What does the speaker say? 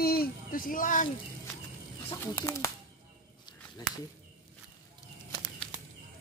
Terus hilang. Masa kucing? Mana sih?